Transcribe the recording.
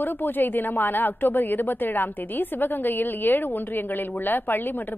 குரு பூஜை தினமான அக்டோபர் 27ஆம் தேதி சிவகங்கையில் 7 ஒன்றியங்களில் உள்ள பள்ளி மற்றும்